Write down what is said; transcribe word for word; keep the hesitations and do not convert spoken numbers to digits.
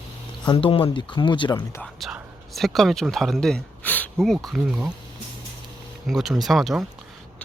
안동만디 근무지랍니다. 자, 색감이 좀 다른데 이거 금인가? 뭔가 좀 이상하죠?